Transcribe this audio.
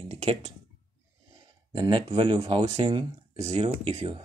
Indicate. The net value of housing, 0 if you